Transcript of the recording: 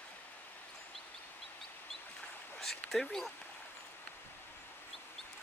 Sitter vi.